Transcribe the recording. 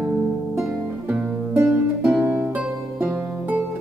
(no speech)